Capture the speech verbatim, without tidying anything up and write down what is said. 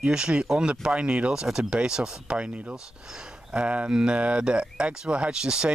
Usually on the pine needles, at the base of pine needles. And uh, the eggs will hatch the same.